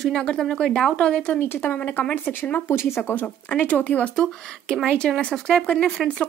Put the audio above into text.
અગર તમને કોઈ ડાઉટ હોય તો નીચે તમે મને કમેન્ટ સેક્શનમાં પૂછી શકો છો. અને ચોથી વસ્તુ કે મારી ચેનલને સબસ્ક્રાઈબ કરીને ફ્રેન્ડ્સ.